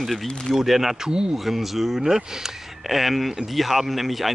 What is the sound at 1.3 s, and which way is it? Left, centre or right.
Speech, centre.